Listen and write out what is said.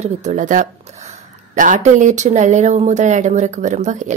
தெரிவித்துள்ளது. நாட்டில் நேற்று நள்ளிரவு முதல் நடைமுறைக்கு வரும் வகையில்.